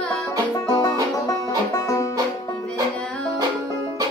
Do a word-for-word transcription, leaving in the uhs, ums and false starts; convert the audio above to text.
I was born, even now.